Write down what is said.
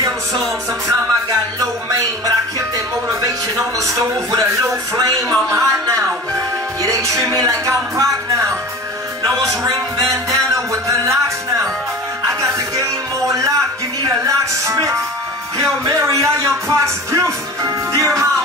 Some. Sometime I got low main, but I kept that motivation on the stove with a low flame. I'm hot now. Yeah, they treat me like I'm Pac now. Nose ring bandana with the locks now. I got the game on lock. You need a locksmith. Hail Mary, I am Pac's gift. Dear my